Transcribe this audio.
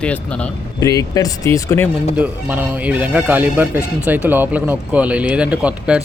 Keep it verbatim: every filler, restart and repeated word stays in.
తీస్తున్నాను. Brake pads తీసుకునే ముందు మనం ఈ విధంగా కాలిబర్ పిస్టన్స్ అయితే లోపలికి నొక్కోవాలి, లేదంటే కొత్త ప్యాడ్స్.